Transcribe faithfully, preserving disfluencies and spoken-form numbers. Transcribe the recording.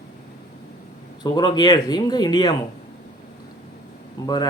છોકરો ઘેર છે એમ કે ઇન્ડિયામાં? બરાબર.